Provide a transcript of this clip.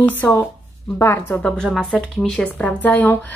Miniso bardzo dobrze maseczki mi się sprawdzają.